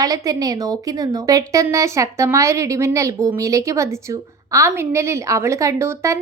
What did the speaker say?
തന്നെ നോക്കി നിന്നു. പെട്ടെന്ന് ശക്തമായൊരു ഇടിമിന്നൽ ഭൂമിയിലേക്ക് പതിച്ചു. ആ മിന്നലിൽ അവൾ കണ്ടു.